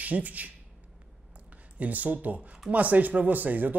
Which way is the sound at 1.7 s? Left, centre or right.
Right.